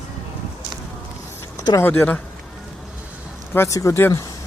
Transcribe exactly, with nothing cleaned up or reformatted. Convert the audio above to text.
Котра година? двадцять один.